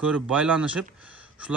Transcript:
Көрүп, байланышып.